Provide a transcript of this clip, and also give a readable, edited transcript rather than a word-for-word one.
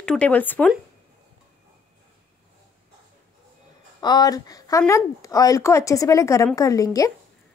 2 tablespoon. और हम ना ऑयल को अच्छे से पहले गरम कर लेंगे।